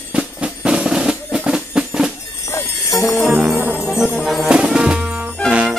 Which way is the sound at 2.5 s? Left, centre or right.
Left.